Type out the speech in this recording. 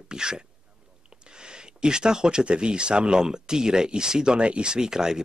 Piše. I šta hoćete vi sa mnom, Tire i Sidone i svi krajevi?